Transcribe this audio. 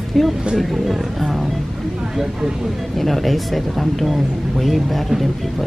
Feel pretty good. You know, they said that I'm doing way better than people.